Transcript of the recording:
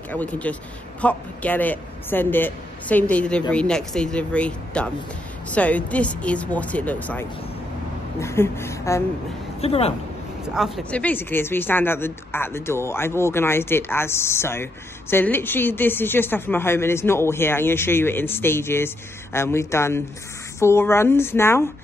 And we can just pop, get it, send it, same day delivery, next day delivery, done. So this is what it looks like. Flip around. I'll flip it. So basically, as we stand at the door, I've organised it as so. So literally, this is just stuff from my home, and it's not all here. I'm going to show you it in stages. We've done 4 runs now.